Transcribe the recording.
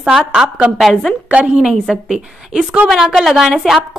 साथ आप कंपैरिजन कर ही नहीं सकते। इसको बनाकर लगाने से आप